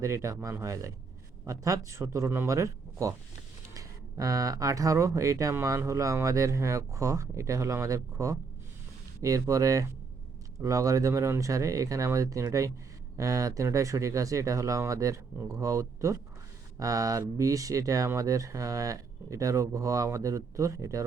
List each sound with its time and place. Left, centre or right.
0.0 s speech: right